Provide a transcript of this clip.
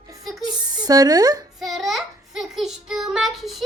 Sarı. Sarı sıkıştırmak için.